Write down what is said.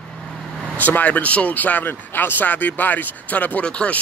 Somebody been soul traveling outside their bodies, trying to put a curse.